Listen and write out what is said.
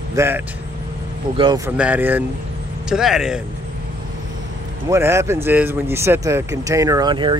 that will go from that end to that end. And what happens is when you set the container on here,